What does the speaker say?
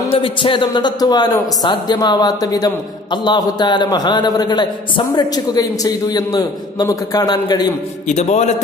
അംഗവിച്ഛേദം നടത്തുവാനോ സാധ്യമാവാത്ത വിധം അല്ലാഹു തആല മഹാനവറുകളെ സംരക്ഷിക്കുകയും ചെയ്തു എന്ന് നമുക്ക് കാണാൻ കഴിയും. ഇതുപോലെ.